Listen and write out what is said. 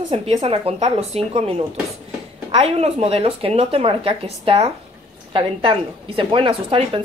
Empiezan a contar los 5 minutos. Hay unos modelos que no te marca que está calentando y se pueden asustar y pensar.